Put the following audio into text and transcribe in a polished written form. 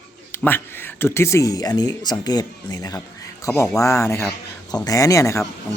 มาจุดที่ 4 อันนี้สังเกตนี่นะครับเขาบอกว่านะครับของแท้เนี่ยนะครับลอง